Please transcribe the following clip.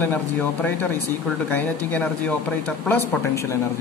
Energy operator is equal to kinetic energy operator plus potential energy.